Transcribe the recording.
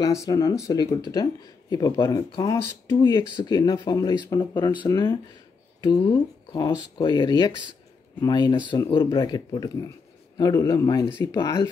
கிளாஸில் நான் சொல்லி கொடுத்துட்டேன். இப்போ பாருங்கள், காஸ் டூ எக்ஸுக்கு என்ன ஃபார்முலா யூஸ் பண்ண போகிறேன்னு சொன்னேன்? Two cos square x minus one, ஒரு ப்ராக்கெட் போட்டுக்கோங்க, நடுவில் மைனஸ். இப்போ.